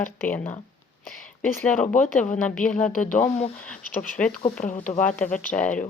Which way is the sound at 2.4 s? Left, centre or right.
Centre.